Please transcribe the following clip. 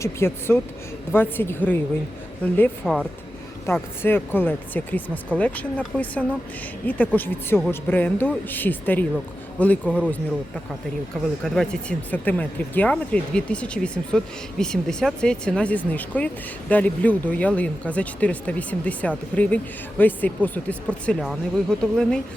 520 гривень. Лефарт. Так, це колекція Christmas Collection написано. І також від цього ж бренду 6 тарілок великого розміру. От така тарілка велика, 27 см в діаметрі, 2880, це ціна зі знижкою. Далі блюдо ялинка за 480 гривень. Весь цей посуд із порцеляни виготовлений.